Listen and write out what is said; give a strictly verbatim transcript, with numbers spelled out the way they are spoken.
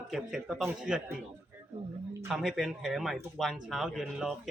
เก็บเสร็จก็ต้องเชือดอีก ทำให้เป็นแผลใหม่ทุกวันเช้าเย็นรอ